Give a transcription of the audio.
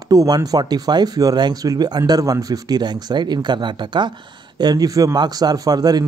To 145, your ranks will be under 150 ranks, right, in Karnataka. And if your marks are further.